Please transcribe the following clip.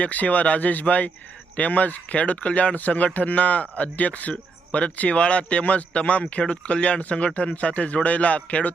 અધ્યક્ષ એવા રાજેશભાઈ તેમજ ખેડૂત કલ્યાણ સંગઠનના અધ્યક્ષ ભરતસિંહ વાળા તેમજ તમામ ખેડૂત કલ્યાણ સંગઠન સાથે જોડાયેલા ખેડૂત.